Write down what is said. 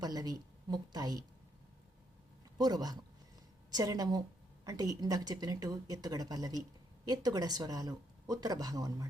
పల్లవి, ముక్తాయి పూర్వభాగం. చరణము అంటే ఇందాక చెప్పినట్టు ఎత్తుగడ పల్లవి, ఎత్తుగడ స్వరాలు ఉత్తర భాగం అన్నమాట.